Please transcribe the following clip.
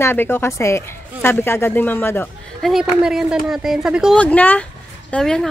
Sabi ko kasi, sabi ka agad ni Mama Do, ano ipamerienda natin? Sabi ko, wag na. Sabi niya,